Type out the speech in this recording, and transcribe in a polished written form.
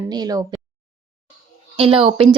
ఇలా ఓపెన్.